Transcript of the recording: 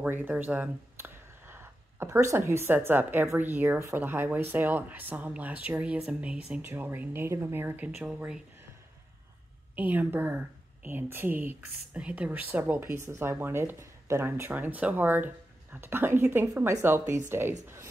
There's a person who sets up every year for the highway sale, and I saw him last year. He has amazing jewelry, Native American jewelry, amber, antiques. There were several pieces I wanted, but I'm trying so hard not to buy anything for myself these days.